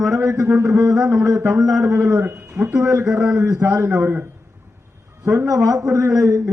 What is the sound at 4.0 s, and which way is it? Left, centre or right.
Speech, right.